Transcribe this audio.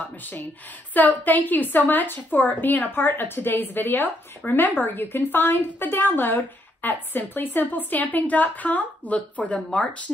Machine. So thank you so much for being a part of today's video. Remember, you can find the download at simplysimplestamping.com. Look for the March